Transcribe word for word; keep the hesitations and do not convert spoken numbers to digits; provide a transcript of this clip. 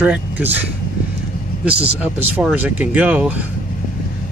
Trick, because this is up as far as it can go.